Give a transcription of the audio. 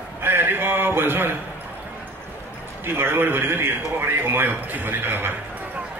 Aya di ko bwenso. Ti mara mara bari di ko ko ko moyo ti fani ta ba.